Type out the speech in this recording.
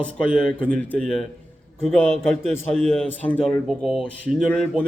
호숫가에 거닐 때에 그가 갈대 사이에 상자를 보고 시녀를 보내.